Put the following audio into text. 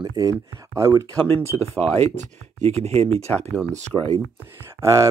In, I would come into the fight. You can hear me tapping on the screen.